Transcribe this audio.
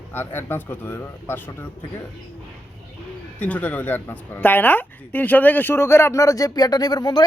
আর advance করতে হবে 500 টাকা থেকে 300 টাকা হলে অ্যাডভান্স করা। তাই না? 300 থেকে শুরু করে আপনারা যে পেয়ারটা নেবেন বন্ধুরা।